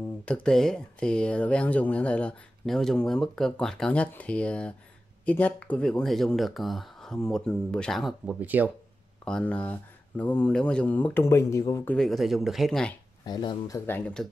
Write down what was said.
Thực tế thì đối với em dùng, em thấy là nếu dùng với mức quạt cao nhất thì ít nhất quý vị cũng thể dùng được một buổi sáng hoặc một buổi chiều. Còn nếu mà dùng mức trung bình thì quý vị có thể dùng được hết ngày. Đấy là thực trải nghiệm thực.